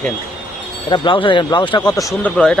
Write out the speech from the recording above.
এটা ব্লাউজ দেখেন, ব্লাউজটা কত সুন্দর ব্লাউজ। এটা।